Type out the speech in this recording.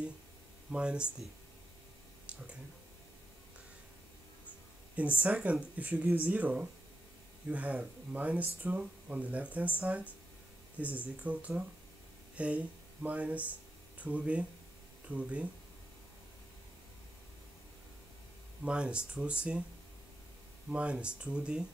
minus D. Okay. In the second, if you give 0, you have minus 2 on the left hand side. This is equal to A minus 2b, 2b minus 2c minus 2d.